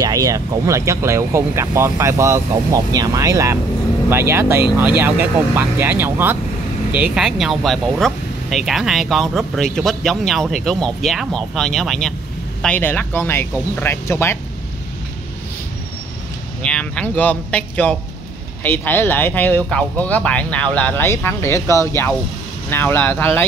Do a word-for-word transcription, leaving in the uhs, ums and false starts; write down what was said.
Vậy cũng là chất liệu khung carbon fiber, cũng một nhà máy làm, và giá tiền họ giao cái khung bằng giá nhau hết, chỉ khác nhau về bộ rúp. Thì cả hai con rúp Retrobit giống nhau thì cứ một giá một thôi nhé bạn nha. Tay đề lắc con này cũng Retrobit, ngàm thắng gôm Techo. Thì thể lệ theo yêu cầu của các bạn, nào là lấy thắng đĩa cơ dầu, nào là lấy.